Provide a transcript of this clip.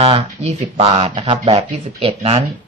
20 บาทนะครับ แบบที่ 11 นั้น